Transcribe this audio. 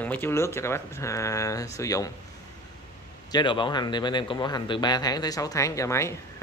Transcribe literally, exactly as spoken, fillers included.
Máy chiếu lướt cho các bác à, sử dụng. Chế độ bảo hành thì bên em cũng bảo hành từ ba tháng tới sáu tháng cho máy.